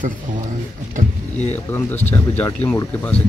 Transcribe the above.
हुआ है अब तक? ये अपहरण दृष्टि अभी जाटली मोड़ के पास एक।